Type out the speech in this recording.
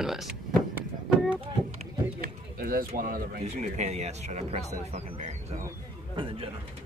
Of us. There's one other He's gonna be a pain in the ass trying to press those fucking bearings out. And then Jenna.